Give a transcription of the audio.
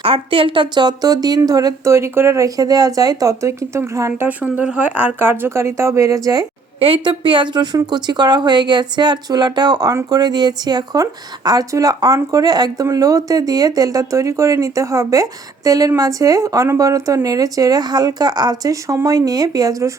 আর তেলটা যত দিন ধরে তৈরি করে রেখে দেওয়া যায় ততই কিন্তু ঘ্রাণটাও সুন্দর হয় আর কার্যকারিতাও বেড়ে যায়। এই তো পেঁয়াজ রসুন কুচি করা হয়ে গেছে আর চুলাটাও অন করে দিয়েছি এখন। আর চুলা অন করে একদম লোতে দিয়ে তেলটা তৈরি করে নিতে হবে। তেলের মাঝে অনবরত নেড়ে চেড়ে হালকা আঁচে সময় নিয়ে পেঁয়াজ রসুন।